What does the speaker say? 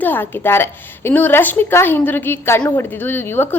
ಹಾಕಿದ್ದಾರೆ. ಇನ್ನು ರಶ್ಮಿಕಾ ಹಿಂದಿರುಗಿ ಕಣ್ಣು ಹೊಡೆದಿದ್ದು ಯುವಕರು.